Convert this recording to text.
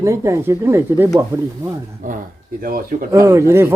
ในใจคิดจังได๋จะได้บอกเพิ่นอีกว่านะ สิได้เว้าสู่กัน เออจะได้